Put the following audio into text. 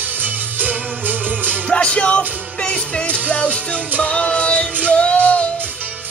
Press your face, face close to mine, love.